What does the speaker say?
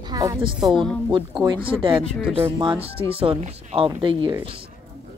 Of the stone would coincide to their months seasons of the years.